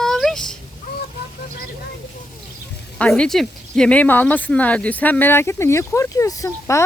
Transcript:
Maviş. Anneciğim, yemeğimi almasınlar diyor. Sen merak etme, niye korkuyorsun? Bak.